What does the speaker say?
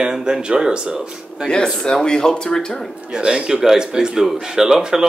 And enjoy yourself. Yes, Thank you, and we hope to return. Yes. Thank you guys, please do. Shalom, shalom.